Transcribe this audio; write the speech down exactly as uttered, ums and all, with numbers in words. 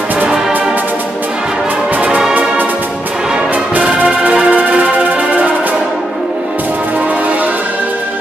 (no speech)